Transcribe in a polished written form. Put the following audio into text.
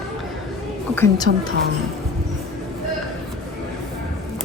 그거 괜찮다.